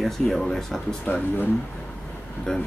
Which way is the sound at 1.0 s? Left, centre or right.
Left.